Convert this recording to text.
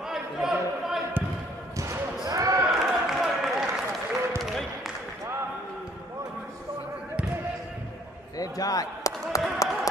Save Jack.